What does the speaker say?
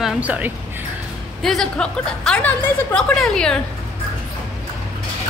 I'm sorry. There's a crocodile. Arnab, there's a crocodile here.